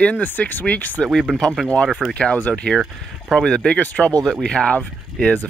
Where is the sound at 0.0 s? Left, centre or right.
Left.